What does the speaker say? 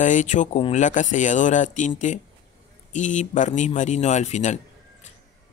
Hecho con laca selladora, tinte y barniz marino al final.